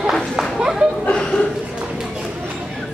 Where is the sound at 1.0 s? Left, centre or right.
Centre.